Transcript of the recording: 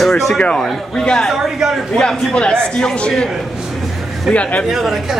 Where's she going? We got people that steal shit. We got everything.